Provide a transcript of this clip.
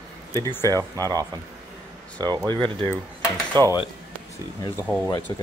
They do fail, not often. So all you've got to do is install it. See, here's the hole where I took